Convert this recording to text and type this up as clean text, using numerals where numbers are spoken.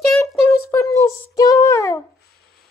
Got those from the store.